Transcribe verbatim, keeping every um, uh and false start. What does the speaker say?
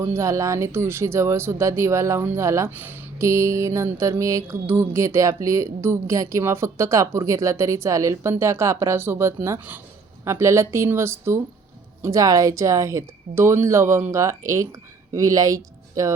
झाला आणि तुळशीजवळसुद्धा दिवा लावून झाला की नंतर मी एक धूप घेते. आपली धूप घ्या किंवा फक्त कापूर घेतला तरी चालेल, पण त्या कापरासोबत ना आपल्याला तीन वस्तू जाळायच्या आहेत. दोन लवंगा, एक विलाई.